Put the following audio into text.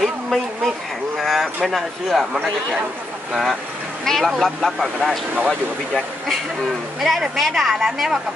ไม่แข็งนะฮะไม่น่าเชื่อมันน่าจะแข็งนะฮะ แม่ รับก่อนก็ได้บอกว่าอยู่กับพี่แจ็ค ไม่ได้เดี๋ยวแม่ด่าแล้วแม่บอกกับ